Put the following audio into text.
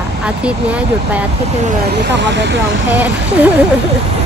อาทิตย์นี้หยุดไปอาทิตย์นึงเลยไม่ต้องเอาไปรองแพทย์